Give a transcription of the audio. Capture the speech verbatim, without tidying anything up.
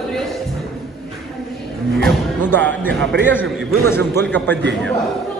Нет. Ну да, не, обрежем и выложим только падение.